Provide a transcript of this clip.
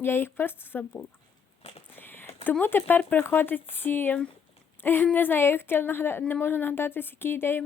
Я їх просто забула. Тому тепер приходиться. Не знаю, я хотіла нагадати, не можу нагадати, які ідеї.